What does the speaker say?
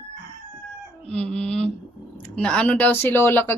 Na ano daw si Lola.